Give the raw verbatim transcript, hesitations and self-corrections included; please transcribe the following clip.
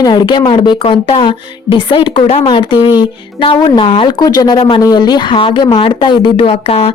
ಅಡುಗೆ ಮಾಡಬೇಕು ಅಂತ ಡಿಸೈಡ್ ಕೂಡ ಮಾಡ್ತೀವಿ. ನಾವು ನಾಲ್ಕು ಜನರ ಮನೆಯಲ್ಲಿ ಹಾಗೆ ಮಾಡ್ತಾ ಇದ್ದಿದ್ದು ಅಕ್ಕ.